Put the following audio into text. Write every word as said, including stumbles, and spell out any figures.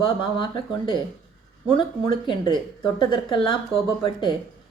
சுபாவமாக கொண்டு முணுக் முணுக்கென்று தொட்டதற்கெல்லாம் கோபப்பட்டு.